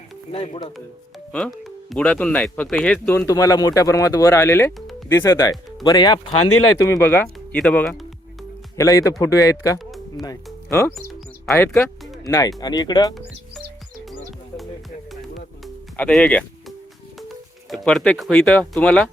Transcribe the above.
नाही, बुडातून. हं? बुडातून नाहीत, फक्त हेच दोन तुम्हाला मोठ्या प्रमाणात वर आलेले दिसत आहे. बरं, ह्या फांदीला आहे तुम्ही बघा, इथं बघा, ह्याला इथं फुटवे आहेत का? नाही. हं, आहेत का? नाही. आणि इकडं आता हे घ्या, तर प्रत्येक इथं तुम्हाला.